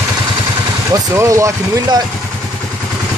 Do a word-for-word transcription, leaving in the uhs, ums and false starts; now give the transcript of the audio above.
What's the oil like in the window?